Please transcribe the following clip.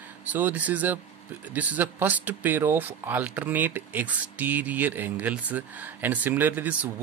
So this is a first pair of alternate exterior angles, and similarly this.